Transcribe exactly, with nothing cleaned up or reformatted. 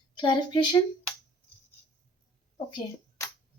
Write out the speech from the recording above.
Clarification. Okay.